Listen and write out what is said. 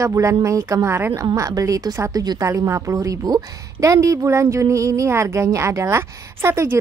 Bulan Mei kemarin emak beli itu 1.050.000 dan di bulan Juni ini harganya adalah 1.